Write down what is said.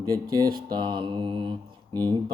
చేస్తాను. నీ.